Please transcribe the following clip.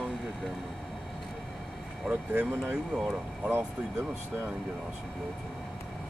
Ընկեր դեմը։ Արա դեմը նայ ուր արա։ Արա ավտոյի դեմը ստե ընկեր ասի 7-ը։